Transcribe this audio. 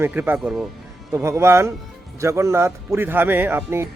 কৃপা করব। তো ভগবান জগন্নাথ পুরী ধামে আপনি।